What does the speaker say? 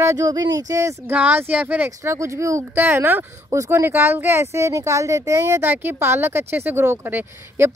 जो भी नीचे घास या फिर एक्स्ट्रा कुछ भी उगता है ना, उसको निकाल के ऐसे निकाल देते हैं ये, ताकि पालक अच्छे से ग्रो करे। ये।